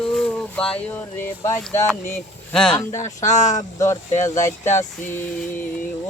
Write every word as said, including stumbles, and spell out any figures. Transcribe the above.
Bio রে বাইদানি, হ্যাঁ। আমরা সাপ ধরতে যাইতাছি।